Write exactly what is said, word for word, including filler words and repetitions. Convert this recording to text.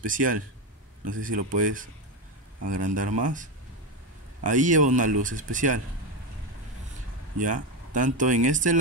Especial. No sé si lo puedes agrandar más. Ahí lleva una luz especial. Ya, tanto en este lado.